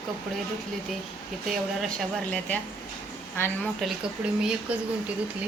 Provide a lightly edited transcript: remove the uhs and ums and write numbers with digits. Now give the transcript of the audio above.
कपडे धुतले ते इथे एवढ्या रशा भरल्या त्या आणि मोठाले कपडे मी एकच गुंटी धुतली.